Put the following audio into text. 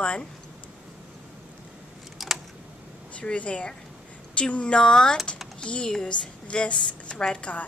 One through there. Do not use this thread guide.